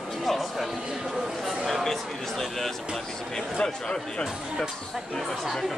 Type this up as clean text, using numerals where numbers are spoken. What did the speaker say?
Oh, okay. I basically just laid it out as a flat piece of paper. Right. That's exactly.